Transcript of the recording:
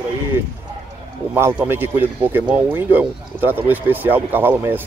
Aí, o Marlon também que cuida do Pokémon. O Índio é o tratador especial do cavalo Messi.